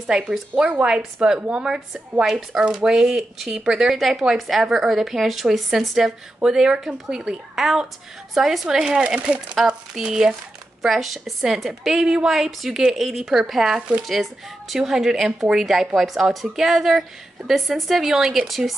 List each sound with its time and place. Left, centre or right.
0.5 s speech: right
9.7 s a woman's voice: centre